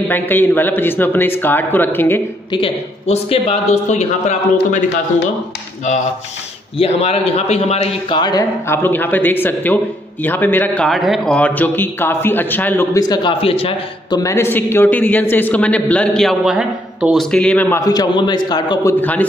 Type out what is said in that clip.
Bank का ये envelope है जिसमें अपने इस कार्ड को रखेंगे, ठीक है। उसके बाद दोस्तों यहाँ पर आप लोगों को मैं दिखा दूंगा, ये हमारा यहाँ पे हमारा ये कार्ड है, आप लोग यहाँ पे देख सकते हो, यहाँ पे मेरा कार्ड है और जो कि काफ़ी अच्छा है, लुक भी इसका काफ़ी अच्छा है। तो मैंने सिक्योरिटी रीजन से इसको मैंने ब्लर किया हुआ है, तो उसके लिए मैं माफ़ी चाहूँगा, मैं इस कार्ड को आपको दिखा नहीं।